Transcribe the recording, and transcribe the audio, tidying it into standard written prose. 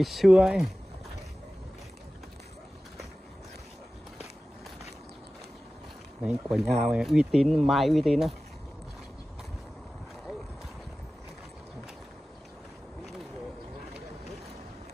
Xưa ấy. Đấy, của nhà mày uy tín, mai uy tín á.